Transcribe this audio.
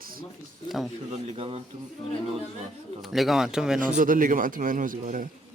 Tamam. Şurada ligamentum venosus var şu tarafta. Ligamentum venosum. Şurada da ligamentum venosi var, evet.